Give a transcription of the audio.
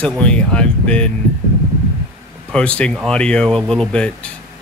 Recently, I've been posting audio a little bit.